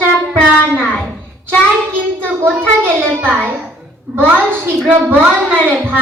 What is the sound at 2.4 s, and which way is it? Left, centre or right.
A child's voice, right.